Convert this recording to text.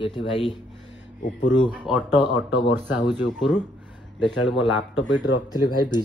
ଏଠି ଭାଇ ଉପରୁ ଅଟୋ ବର୍ଷା ହେଉଛି ଉପରୁ। ଦେଖିଲା ବେଳକୁ ମୋ ଲାପଟପ୍ ଏଇଠି ରଖିଥିଲି ଭାଇ।